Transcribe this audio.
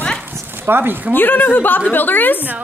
Bobby, come on. You don't know who Bob the Builder is? No.